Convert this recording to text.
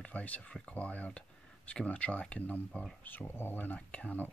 Advice if required. I was given a tracking number, so all in I cannot.